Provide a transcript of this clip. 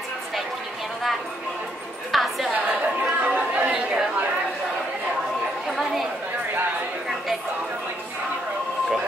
Instead, can you handle that? Awesome. Here you go. Come on in. Perfect. Go ahead.